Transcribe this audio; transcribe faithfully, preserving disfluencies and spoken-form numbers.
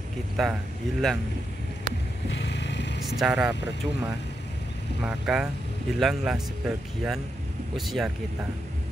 Kita hilang secara percuma, maka hilanglah sebagian usia kita.